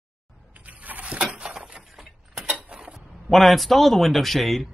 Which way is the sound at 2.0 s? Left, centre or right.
Centre.